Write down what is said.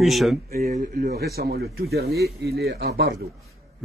Une chaîne. Et récemment, le tout dernier, il est à Bardo.